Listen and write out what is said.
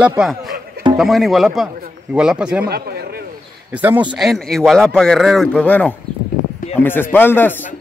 Igualapa. Estamos en Igualapa. Igualapa se llama. Estamos en Igualapa, Guerrero. Y pues bueno, a mis espaldas.